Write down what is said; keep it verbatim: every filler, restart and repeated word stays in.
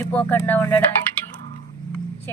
పోకుండా ఉండడానికి.